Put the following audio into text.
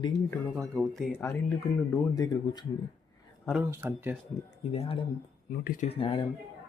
Daily 12 o'clock అవుతే ఆ రెండు పిల్లలు డోర్ దగ్గర కూర్చుని అరవడం స్టార్ట్ చేస్తుంది. ఇది యాడమ్ నోటీస్ చేసిన యాడమ్.